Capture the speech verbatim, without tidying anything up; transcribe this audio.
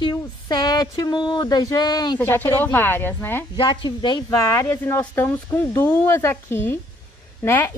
Sete mudas, gente. Você já tirou várias, né? Já tirei várias e nós estamos com duas aqui, né?